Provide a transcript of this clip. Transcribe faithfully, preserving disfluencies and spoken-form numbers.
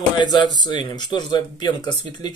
Давай заценим, что же за пенка светлячок.